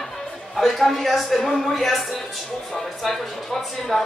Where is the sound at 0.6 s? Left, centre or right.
Centre.